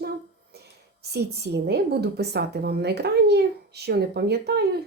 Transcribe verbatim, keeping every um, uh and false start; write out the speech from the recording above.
Всі ціни буду писати вам на екрані, що не пам'ятаю.